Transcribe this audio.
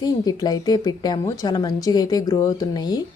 ఇంక ఇట్లయితే పెట్టాము. చాలా మంచిగా అయితే గ్రో అవుతున్నాయి.